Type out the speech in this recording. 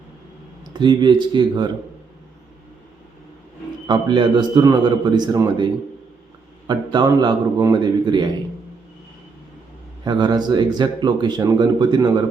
3 BHK घर आपल्या दस्तूरनगर परिसरमध्ये 58 लाख रुपयामध्ये विक्री आहे. ह्या घराचं एक्झॅक्ट लोकेशन गणपतीनगर.